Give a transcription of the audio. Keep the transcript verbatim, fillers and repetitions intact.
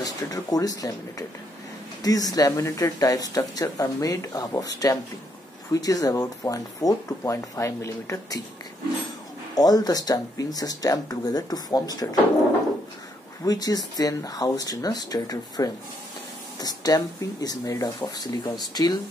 The stator core is laminated. These laminated type structure are made up of stamping, which is about zero point four to zero point five millimeter thick. All the stampings are stamped together to form stator core, which is then housed in a stator frame. The stamping is made up of silicon steel.